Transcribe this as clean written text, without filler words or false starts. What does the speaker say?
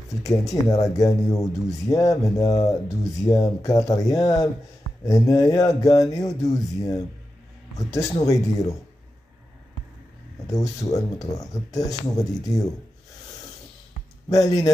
في ال quinté. هنا راه gagnant deuxième، هنا deuxième quatrième، هنايا gagnant deuxième. غدا شنو غيديروا؟ هذا هو السؤال المطروح، غدا شنو غادي يديروا؟ ما علينا.